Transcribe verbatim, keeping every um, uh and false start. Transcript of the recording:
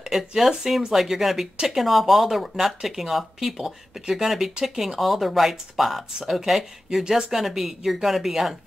It just seems like you're gonna be ticking off all the, not ticking off people, but you're gonna be ticking all the right spots, okay? You're just gonna be, you're gonna be on